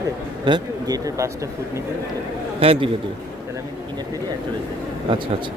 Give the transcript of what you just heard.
হ্যাঁ, গেটের পাঁচটা ফুট নিতে। হ্যাঁ, দিবে দিবে। তাহলে আমি কিনে ফেলি আর চলে যাই। আচ্ছা আচ্ছা।